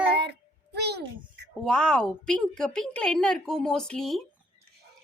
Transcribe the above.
Pink. Wow, pink. பிங்க்ல என்ன இருக்கும் mostly?